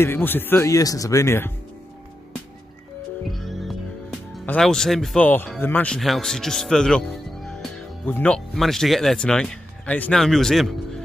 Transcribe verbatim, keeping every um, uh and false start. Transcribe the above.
It must be thirty years since I've been here. As I was saying before, the mansion house is just further up. We've not managed to get there tonight, and it's now a museum.